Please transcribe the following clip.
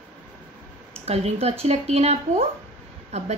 Colouring तो अच्छी लगती है ना आपको? अब।